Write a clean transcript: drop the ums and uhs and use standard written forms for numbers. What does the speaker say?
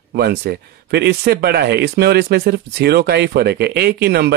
1 से। फिर इससे बड़ा है, इसमें और इसमें सिर्फ 0 का ही फर्क है, एक ही नंबर।